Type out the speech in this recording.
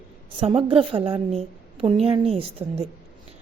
సమగ్ర ఫలాన్ని, పుణ్యాన్ని ఇస్తుంది.